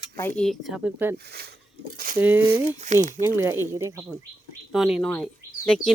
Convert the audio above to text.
ไปอีกค่ะเพื่อนๆ เอ้ยนี่ยังเหลืออีกอยู่เด้ครับผม นอนน้อยๆได้กิน